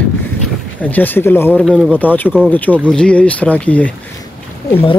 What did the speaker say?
जैसे कि लाहौर में मैं बता चुका हूँ कि चौबुर्जी है, इस तरह की ये इमारत।